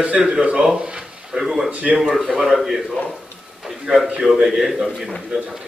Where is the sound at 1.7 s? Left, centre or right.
Right.